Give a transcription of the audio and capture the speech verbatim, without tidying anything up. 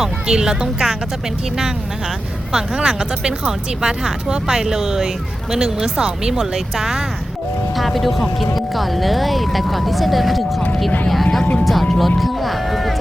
ของกินแล้วตรงกลางก็จะเป็นที่นั่งนะคะ ฝั่งข้างหลังก็จะเป็นของจิปาถะทั่วไปเลย มือหนึ่งมือสองมีหมดเลยจ้า พาไปดูของกินกันก่อนเลย แต่ก่อนที่จะเดินมาถึงของกินเนี่ย ถ้าคุณจอดรถข้างหลังคุณก็จะ